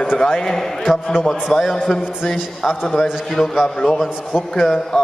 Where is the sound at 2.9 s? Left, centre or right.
Centre.